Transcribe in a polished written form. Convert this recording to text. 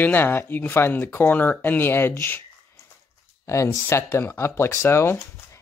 Doing that, you can find the corner and the edge and set them up like so.